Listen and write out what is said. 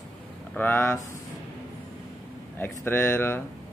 Ras, X-Trail.